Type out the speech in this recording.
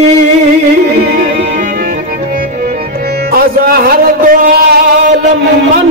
از هر دو عالم من.